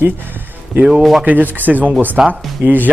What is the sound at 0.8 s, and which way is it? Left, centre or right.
Speech, right.